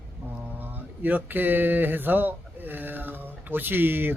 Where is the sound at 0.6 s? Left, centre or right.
Right.